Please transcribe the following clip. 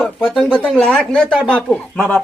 પતંગ પતંગ લાયક નહીં તાર બાપુ. મા બાપ.